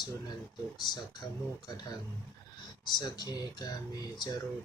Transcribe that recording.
Suṇantu saggamokkhadaṃ. Sagge kāme ca rūpe